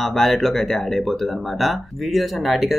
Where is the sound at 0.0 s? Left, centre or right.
Centre.